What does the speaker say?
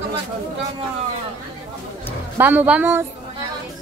Vamos, vamos.